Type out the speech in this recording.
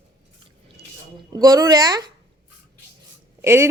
গরুরা। এর।